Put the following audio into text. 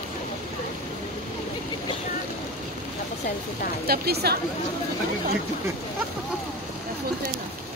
Tapos selfie tayo. T'as pris ça? La fontaine.